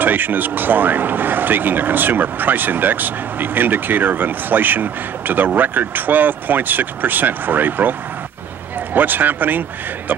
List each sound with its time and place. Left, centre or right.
0.0 s speech: right
8.9 s speech: right